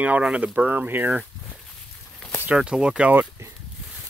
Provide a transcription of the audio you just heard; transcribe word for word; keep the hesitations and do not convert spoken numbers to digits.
Out onto the berm here, start to look out.